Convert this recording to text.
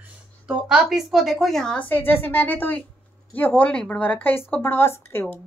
तो आप इसको देखो यहाँ से, जैसे मैंने तो ये होल नहीं बनवा रखा, इसको बनवा सकते हो।